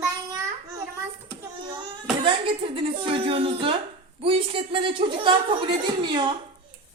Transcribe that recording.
Ben ya yaramazlık yapıyor. Neden getirdiniz çocuğunuzu? Bu işletmede çocuklar kabul edilmiyor.